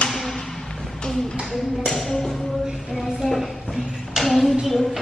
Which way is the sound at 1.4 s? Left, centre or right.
Centre.